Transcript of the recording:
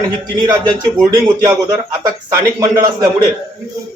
ही तिन्ही राज्यांची बोर्डिंग होती अगोदर, आता स्थानिक मंडळ असल्यामुळे.